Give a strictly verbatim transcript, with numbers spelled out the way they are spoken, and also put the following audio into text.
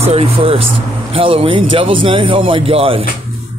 thirty-first. Halloween, Devil's Night, oh my God.